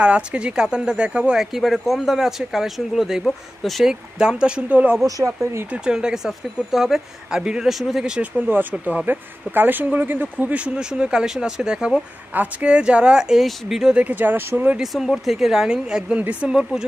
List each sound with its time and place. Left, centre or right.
0.0 s speech: centre
1.4 s speech: centre
4.2 s speech: centre
5.0 s speech: right
5.7 s speech: centre
13.9 s speech: right
14.8 s speech: centre